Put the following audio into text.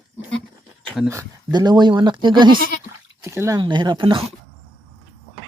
Tsaka dalawa yung anak niya, guys. Teka lang, nahirapan ako.